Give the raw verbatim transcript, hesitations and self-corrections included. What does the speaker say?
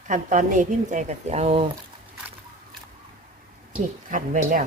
ขั้นตอนนี้พิมพ์ใจก็สิเอา พริกคั่นไว้แล้ว